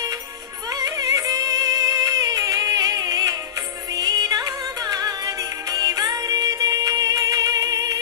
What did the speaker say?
वरदे वीणावादिनी वरदे।